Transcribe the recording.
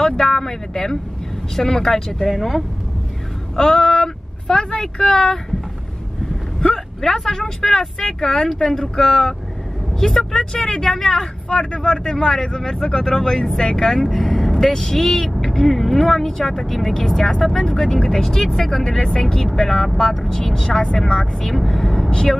Da, mai vedem. Și să nu mă calce trenul. Faza e că vreau să ajung și pe la second, pentru că este o plăcere de-a mea foarte, foarte mare să merg să cotrobăi în second, deși nu am niciodată timp de chestia asta, pentru că, din câte știți, secondurile se închid pe la 4, 5, 6 maxim și eu